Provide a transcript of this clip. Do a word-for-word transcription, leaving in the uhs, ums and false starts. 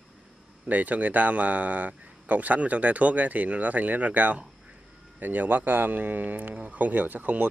Để cho người ta mà cộng sẵn vào trong tay thuốc ấy thì nó giá thành rất là cao. Nhiều bác không hiểu sẽ không mua.